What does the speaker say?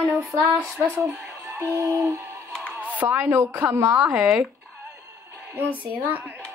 Final flash, special beam. Final Kamahe. You want to see that?